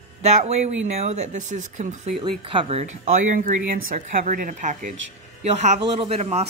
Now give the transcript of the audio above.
That way we know that this is completely covered. All your ingredients are covered in a package. You'll have a little bit of